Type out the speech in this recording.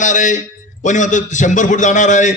आहे, कोणी म्हणतं 100 फूट जाणार आहे.